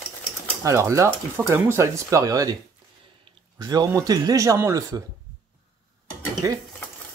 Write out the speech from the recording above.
Alors là, une fois que la mousse a disparu, regardez. Je vais remonter légèrement le feu. Ok.